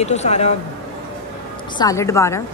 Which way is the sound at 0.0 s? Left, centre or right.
Left.